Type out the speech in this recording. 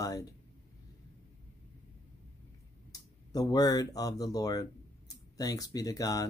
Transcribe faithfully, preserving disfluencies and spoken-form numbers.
The word of the Lord. Thanks be to God.